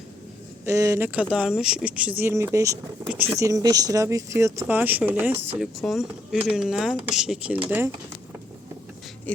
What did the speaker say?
Ne kadarmış? 325 lira bir fiyatı var. Şöyle silikon ürünler bu şekilde.